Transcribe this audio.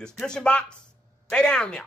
Description box. Stay down there.